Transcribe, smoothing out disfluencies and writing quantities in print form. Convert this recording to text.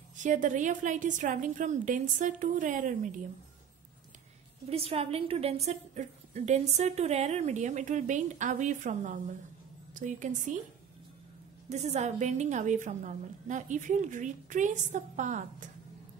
Here the ray of light is traveling from denser to rarer medium. If it is traveling to denser to rarer medium, it will bend away from normal. So you can see this is bending away from normal. Now if you retrace the path